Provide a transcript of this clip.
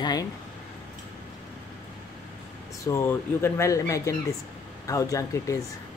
Behind. So you can well imagine this, how junk it is.